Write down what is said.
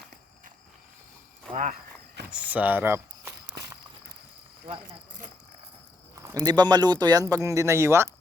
Wah. Sarap. Hindi ba maluto yan pag hindi nahiwa?